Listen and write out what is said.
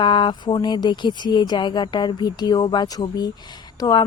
বা ফোনে দেখেছি এই জায়গাটার ভিডিও বা ছবি। তো।